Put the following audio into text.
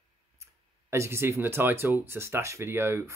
As you can see from the title, it's a stash video